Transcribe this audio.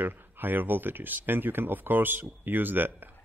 Higher voltages. And you can of course use the